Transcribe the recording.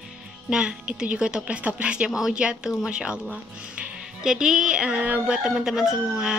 Nah, itu juga toples-toplesnya mau jatuh, Masya Allah. Jadi buat teman-teman semua.